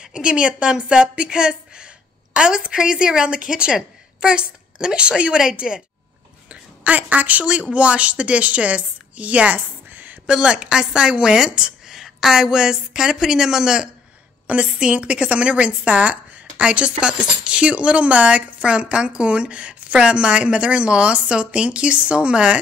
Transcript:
And give me a thumbs up because I was crazy around the kitchen. First, let me show you what I did. I actually washed the dishes, yes. But look, as I went, I was kind of putting them on the sink because I'm going to rinse that. I just got this cute little mug from Cancun from my mother-in-law, so thank you so much.